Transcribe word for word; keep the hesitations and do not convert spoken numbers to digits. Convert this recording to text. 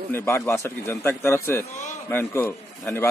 अपने वार्ड बासठ की जनता की तरफ से मैं उनको धन्यवाद।